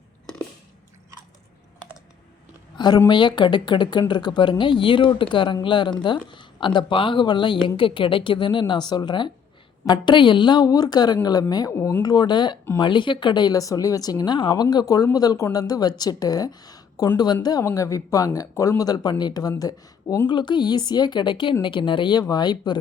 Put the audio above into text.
அருமையாக கடுக்கடுக்குன்னு இருக்குது பாருங்கள். ஈரோட்டுக்காரங்களாக இருந்தால் அந்த பாகுவெல்லாம் எங்கே கிடைக்குதுன்னு நான் சொல்கிறேன். மற்ற எல்லா ஊர்க்காரங்களுமே உங்களோட மளிகை கடையில் சொல்லி வச்சிங்கன்னா அவங்க கொள்முதல் கொண்டு வந்து வச்சுட்டு கொண்டு வந்து அவங்க விற்பாங்க. கொள்முதல் பண்ணிட்டு வந்து உங்களுக்கு ஈஸியாக கிடைக்க இன்றைக்கி நிறைய வாய்ப்பு.